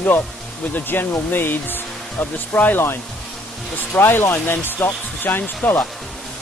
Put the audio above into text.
Up with the general needs of the spray line. The spray line then stops to change colour.